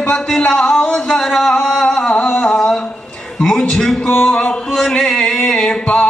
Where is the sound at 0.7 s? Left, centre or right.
Centre.